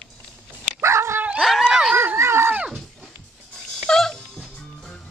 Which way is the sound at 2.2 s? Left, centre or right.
Right.